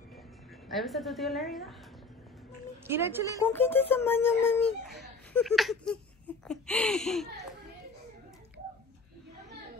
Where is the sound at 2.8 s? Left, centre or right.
Centre.